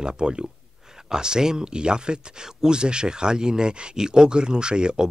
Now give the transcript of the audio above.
Na polju. A Sem i Jafet uzeše haljine i ogrnuše je.